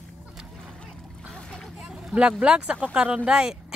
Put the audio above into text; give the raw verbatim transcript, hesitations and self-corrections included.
Vlog vlog sa ko karon day.